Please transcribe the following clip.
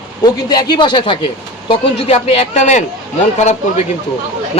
ও কিন্তু একই বাসায় থাকে, তখন যদি আপনি একটা নেন মন খারাপ করবে কিন্তু।